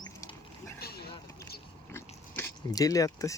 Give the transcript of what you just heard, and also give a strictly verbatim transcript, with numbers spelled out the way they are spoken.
दिले आत्ताशी.